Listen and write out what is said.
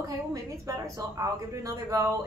Okay, well maybe it's better, so I'll give it another go.